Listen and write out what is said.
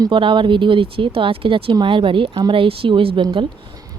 পর আবার ভিডিও দিচ্ছি। তো আজকে যাচ্ছি মায়ের বাড়ি। আমরা এসেছি ওয়েস্ট বেঙ্গল।